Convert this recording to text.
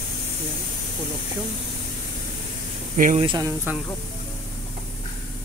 Ayan, full option. Meron isa ng sunroof.